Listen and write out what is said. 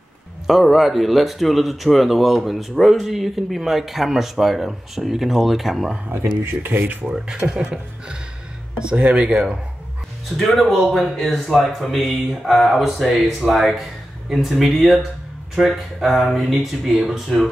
Alrighty, let's do a little tutorial on the whirlwinds. Rosie, you can be my camera spider, so you can hold the camera. I can use your cage for it. So here we go. So doing a whirlwind is like, for me, I would say it's like intermediate trick. You need to be able to